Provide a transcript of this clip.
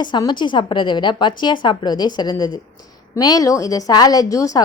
சமைச்சு சாப்பிட்றதை விட பச்சையாக சாப்பிடுவதே சிறந்தது. மேலும் இதை சாலட், ஜூஸ்.